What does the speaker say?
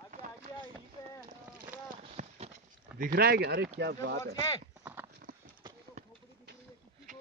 दिख रहा है क्या? अरे क्या बात है।